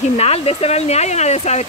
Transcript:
Original de este balneario, nadie sabe.